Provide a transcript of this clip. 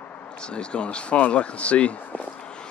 So he's gone as far as I can see.